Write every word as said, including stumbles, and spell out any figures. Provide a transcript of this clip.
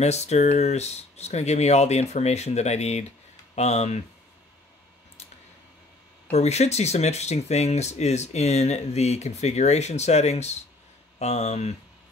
Thermistors, just gonna give me all the information that I need. Um, where we should see some interesting things is in the configuration settings. Um,